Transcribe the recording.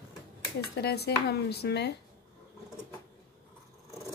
इस तरह से हम इसमें।